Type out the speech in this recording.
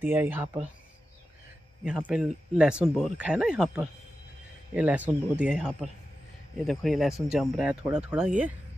दिया यहाँ पर, यहाँ पे लहसुन बो रखा है ना, यहाँ पर ये लहसुन बो दिया यहाँ पर। ये देखो ये लहसुन जम रहा है थोड़ा थोड़ा ये।